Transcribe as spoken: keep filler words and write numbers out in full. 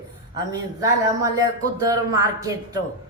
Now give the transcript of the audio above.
আমি জালামালে কুদর মার্কেট।